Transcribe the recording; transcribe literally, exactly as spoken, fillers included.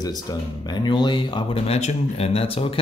It's done manually, I would imagine, and that's okay.